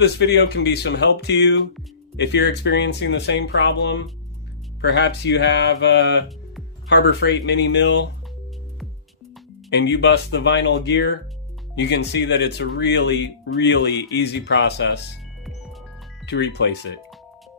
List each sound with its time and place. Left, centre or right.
0.0 s speech: left
9.7 s speech: left
16.3 s speech: left